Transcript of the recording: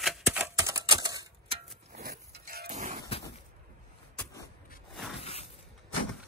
(no speech)